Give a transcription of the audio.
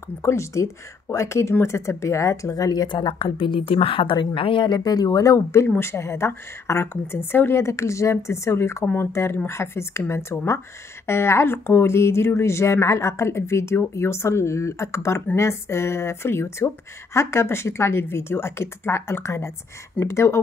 كل جديد. وأكيد المتتبعات الغاليات على قلبي اللي ديما حاضرين معايا، على بالي ولو بالمشاهدة راكم تنساو لي هذاك ال j'aime، تنساو لي ال commentaire المحفز كما نتوما. علقوا لي، ديروا لي j'aime، على الأقل الفيديو يوصل لأكبر ناس في اليوتيوب، هكا باش يطلع لي الفيديو أكيد تطلع القناة. نبداو.